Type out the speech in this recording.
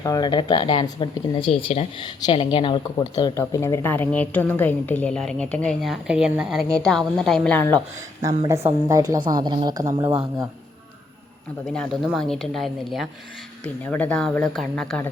അവളുടെ ഡാൻസ് പഠിപ്പിക്കുന്ന ചേച്ചിയുടെ ചിലങ്കയാണ് അവൾക്ക് കൊടുത്തത് കേട്ടോ. പിന്നെ ഇവരുടെ അരങ്ങേറ്റമൊന്നും കഴിഞ്ഞിട്ടില്ലല്ലോ. അരങ്ങേറ്റം അരങ്ങേറ്റം ആവുന്ന ടൈമിലാണല്ലോ നമ്മുടെ സ്വന്തമായിട്ടുള്ള സാധനങ്ങളൊക്കെ നമ്മൾ വാങ്ങുക. അപ്പോൾ പിന്നെ അതൊന്നും വാങ്ങിയിട്ടുണ്ടായിരുന്നില്ല. പിന്നെ ഇവിടെ ദാ അവൾ കണ്ണൊക്കെ.